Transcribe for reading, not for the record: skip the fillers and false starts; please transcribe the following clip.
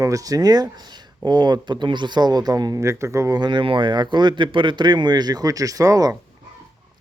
Чи ні. От, тому що сала там як такового немає. А коли ти перетримуєш і хочеш сала,